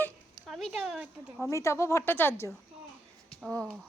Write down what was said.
Amitabh Bhattacharya. O.